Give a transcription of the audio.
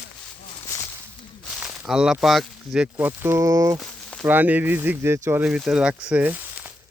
আল্লাহ পাক যে কত প্রাণীর রিজিক যে চরের ভিতরে রাখছে।